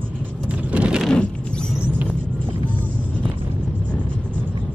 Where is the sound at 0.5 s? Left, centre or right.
Right.